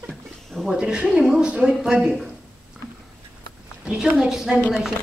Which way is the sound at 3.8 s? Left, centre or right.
Centre.